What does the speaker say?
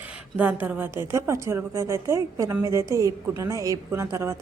దాని తర్వాత అయితే పచ్చిమిరపకాయలు అయితే పెనం మీద అయితే వేపుకుంటున్నా. వేపుకున్న తర్వాత.